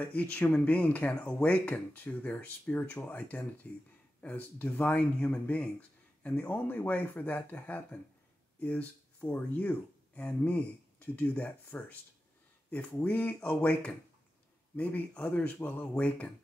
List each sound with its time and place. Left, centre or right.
0.0 s speech: left